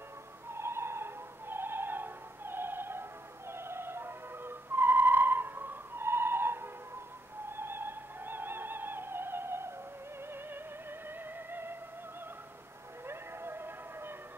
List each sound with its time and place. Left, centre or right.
0.5 s opera: right
7.5 s music: right
13.0 s a sound: right